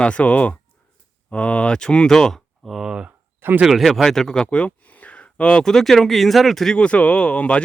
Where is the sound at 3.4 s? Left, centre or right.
Right.